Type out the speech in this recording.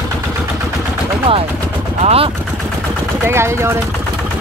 Đúng rồi. Đó. Cứ chạy ra vô đi.